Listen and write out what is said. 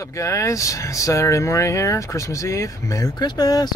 What's up, guys? Saturday morning here, Christmas Eve. Merry Christmas!